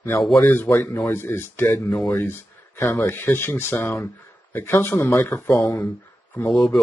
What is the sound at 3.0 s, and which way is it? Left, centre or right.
Speech, left.